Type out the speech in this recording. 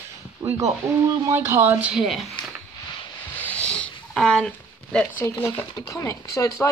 We got all my cards here. And let's take a look at the comic. So it's like